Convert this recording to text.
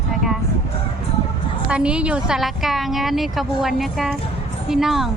นะคะ ตอนนี้อยู่ศาลากลางนะคะ นี่ขบวนนะคะ พี่น้อง